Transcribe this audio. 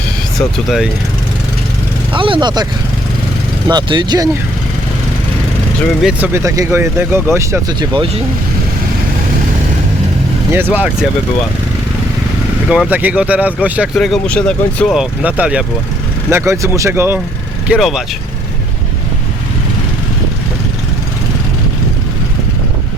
Co tutaj? Ale na tak na tydzień? Żeby mieć sobie takiego jednego gościa, co cię wozi? Niezła akcja by była. Tylko mam takiego teraz gościa, którego muszę na końcu... O, Natalia była. Na końcu muszę go kierować.